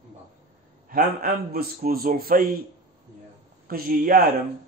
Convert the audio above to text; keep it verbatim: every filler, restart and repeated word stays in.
هەم ئەم بسک و زوڵفەی قژی یارم.